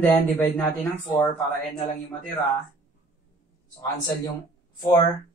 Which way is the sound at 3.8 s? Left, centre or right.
Centre.